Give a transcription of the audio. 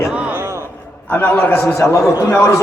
আমি আল্লাহর কাছে বলছি, আল্লাহ তুমি আমার।